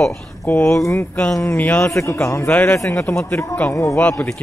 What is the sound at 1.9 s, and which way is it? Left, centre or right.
Speech, left.